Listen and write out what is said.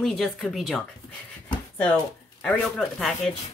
Just could be junk. So I already opened up the package.